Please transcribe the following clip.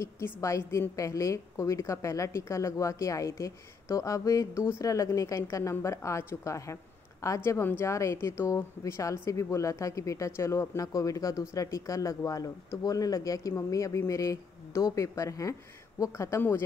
21-22 दिन पहले कोविड का पहला टीका लगवा के आए थे, तो अब दूसरा लगने का इनका नंबर आ चुका है। आज जब हम जा रहे थे तो विशाल से भी बोला था कि बेटा चलो अपना कोविड का दूसरा टीका लगवा लो, तो बोलने लग गया कि मम्मी अभी मेरे 2 पेपर हैं वो ख़त्म हो जाए।